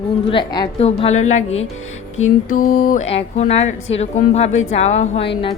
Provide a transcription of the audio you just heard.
বন্ধুরা এত ভালো লাগে, কিন্তু এখন আর সেরকমভাবে যাওয়া হয় না।